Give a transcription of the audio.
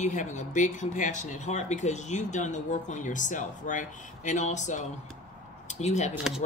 You having a big compassionate heart because you've done the work on yourself, right? And also you having a